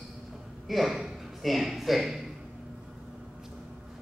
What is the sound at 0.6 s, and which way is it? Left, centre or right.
Speech, centre.